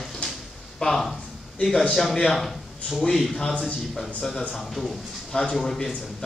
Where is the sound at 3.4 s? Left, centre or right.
Left.